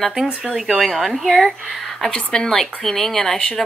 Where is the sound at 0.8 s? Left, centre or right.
Centre.